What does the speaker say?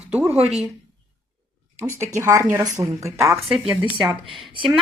В тургорі. Ось такі гарні рослинки. Так, це 50.